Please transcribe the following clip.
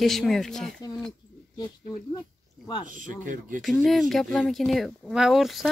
Geçmiyor ki. Yasemin'in geçti mi demek var. Şeker geçici bir Bilmiyorum ki şey değil. ablamınkini var olsa.